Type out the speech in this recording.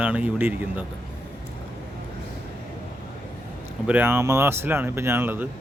ആണ് ഇവിടെ ഇരിക്കുന്നതൊക്കെ. അപ്പോൾ രാമദാസിലാണ് ഇപ്പം ഞാനുള്ളത്.